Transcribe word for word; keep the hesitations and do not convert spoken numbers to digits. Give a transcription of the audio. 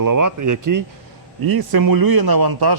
кіловат, який і симулює навантаження.